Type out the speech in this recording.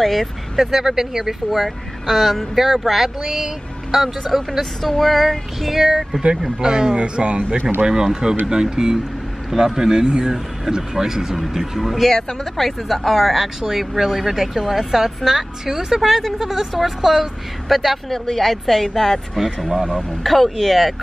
Place that's never been here before. Vera Bradley just opened a store here. But they can blame this on, they can blame it on COVID-19. But I've been in here and the prices are ridiculous. Yeah, some of the prices are actually really ridiculous. So it's not too surprising some of the stores closed, but definitely I'd say that. Well, that's a lot of them.